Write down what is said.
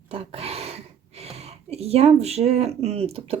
Так, я вже, тобто